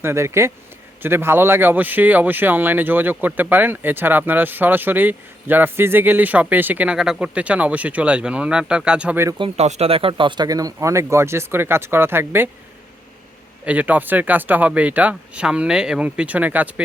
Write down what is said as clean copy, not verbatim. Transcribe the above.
আপনাদেরকে। যদি ভালো লাগে অবশ্যই অবশ্যই অনলাইনে যোগাযোগ করতে পারেন। এছাড়া আপনারা সরাসরি যারা ফিজিক্যালি শপে এসে কেনাকাটা করতে চান অবশ্যই চলে আসবেন। ওনারটার কাজ হবে এরকম। টপসটা দেখো, টপসটা কিন্তু অনেক গর্জিয়াস করে কাজ করা থাকবে। এই যে টপসের কাজটা হবে এটা সামনে এবং পিছনে কাজ পেয়ে।